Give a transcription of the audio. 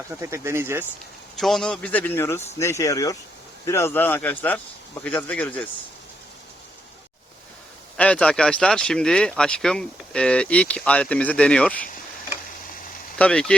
Tek tek deneyeceğiz. Çoğunu biz de bilmiyoruz ne işe yarıyor. Birazdan arkadaşlar bakacağız ve göreceğiz. Evet arkadaşlar, şimdi aşkım ilk aletimizi deniyor. Tabii ki.